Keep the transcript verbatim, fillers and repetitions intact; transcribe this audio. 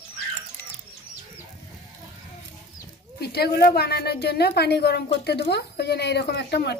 পিঠেগুলো বানানোর জন্য পানি গরম করতে দেবো, ওই জন্য এরকম একটা।